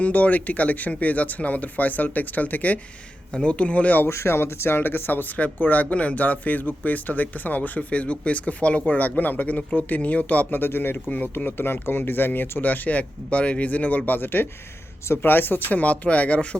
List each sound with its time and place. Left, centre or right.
0.0 s speech: left
4.0 s speech: left
5.4 s speech: left
10.6 s speech: left
11.1 s speech: left